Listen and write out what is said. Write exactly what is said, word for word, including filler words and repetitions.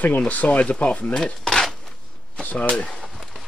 Thing on the sides apart from that. So.